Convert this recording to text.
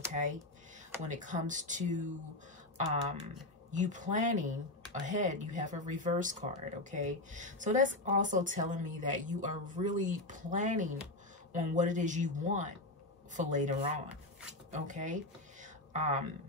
Okay, when it comes to you planning ahead, you have a reverse card, okay? So that's also telling me that you are really planning on what it is you want for later on, okay?